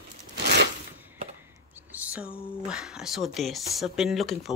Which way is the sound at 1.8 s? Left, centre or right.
Centre.